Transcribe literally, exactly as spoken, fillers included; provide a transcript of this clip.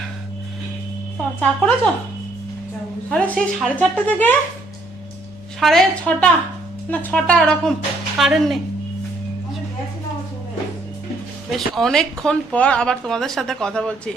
চা করেছো? আরে সেই সাড়ে চারটে থেকে সাড়ে ছটা না ছটা ওরকম কারেন্ট নেই। বেশ অনেকক্ষণ পর আবার তোমাদের সাথে কথা বলছি।